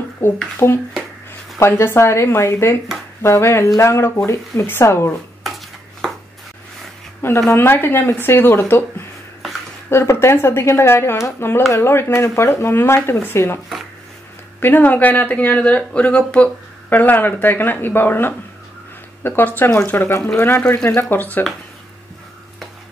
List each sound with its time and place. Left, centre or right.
0.2 s speech: left
5.4 s dishes: centre
7.2 s speech: left
9.8 s speech: left
14.6 s speech: left
20.6 s speech: centre
20.9 s speech: left